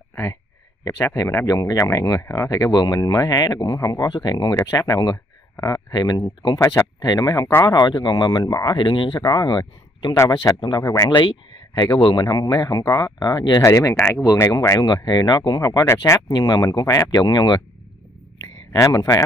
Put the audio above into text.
Đây, rệp sáp thì mình áp dụng cái dòng này mọi người. Đó, thì cái vườn mình mới hái nó cũng không có xuất hiện con rệp sáp nào mọi người. Đó, thì mình cũng phải xịt thì nó mới không có thôi, chứ còn mà mình bỏ thì đương nhiên sẽ có mọi người. Chúng ta phải xịt, chúng ta phải quản lý thì cái vườn mình không mới không có. Đó, như thời điểm hiện tại cái vườn này cũng vậy mọi người, thì nó cũng không có rệp sáp nhưng mà mình cũng phải áp dụng nha mọi người. Đó, mình phải.